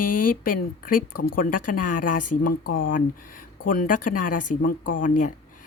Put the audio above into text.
นี้เป็นคลิปของคนลัคนาราศีมังกร คนลัคนาราศีมังกรเนี่ย